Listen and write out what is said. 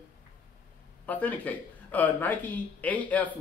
Authenticate. Nike AF.